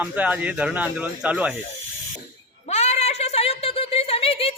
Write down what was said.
आमचं आज हे धरणं आंदोलन चालू आहे. महाराष्ट्र संयुक्त कृती समिती.